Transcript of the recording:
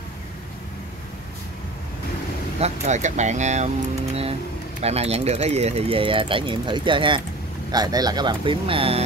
Đó, rồi các bạn bạn nào nhận được cái gì thì về trải nghiệm thử chơi ha. Rồi đây là cái bàn phím.